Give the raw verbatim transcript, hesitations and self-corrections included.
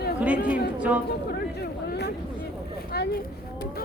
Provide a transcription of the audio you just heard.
그린팀 득점. 그럴 줄 몰랐지. 아니.